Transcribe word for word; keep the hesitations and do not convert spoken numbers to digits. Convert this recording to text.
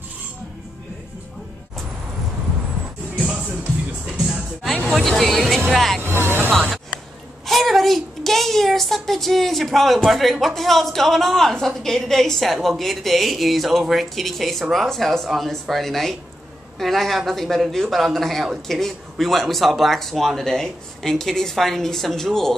I'm going to do you in drag. Come on. Hey everybody, Gay here, sup bitches? You're probably wondering what the hell is going on. It's not the Gay Today set. Well, Gay Today is over at Kitty K. Sarah's house on this Friday night. And I have nothing better to do, but I'm gonna hang out with Kitty. We went and we saw Black Swan today, and Kitty's finding me some jewels.